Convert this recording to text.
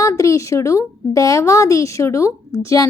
దేవాధీశుడు, దేవాధీశుడు.